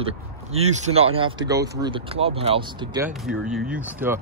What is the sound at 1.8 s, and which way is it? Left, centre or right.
A man's voice, centre.